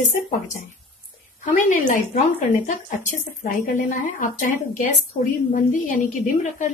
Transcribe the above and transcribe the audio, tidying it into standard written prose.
से पक जाएं। हमें इन्हें लाइट ब्राउन करने तक अच्छे से फ्राई कर लेना है। आप चाहें तो गैस थोड़ी मंदी यानी कि डिम रखकर।